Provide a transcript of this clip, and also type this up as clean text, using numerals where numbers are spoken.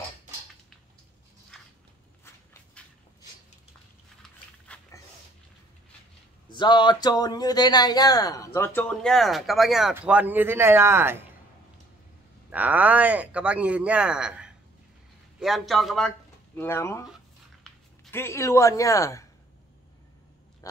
Giò trồn như thế này nhá, giò trồn nhá các bác nhá, thuần như thế này này. Đấy, các bác nhìn nhá. Em cho các bác ngắm kỹ luôn nhá.